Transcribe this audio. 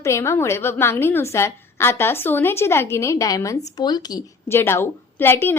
प्रेमामुळे व मागणीनुसार आता सोन्याचे दागिने, डायमंड्स, पोलकी, जडाऊ, प्लॅटिनम.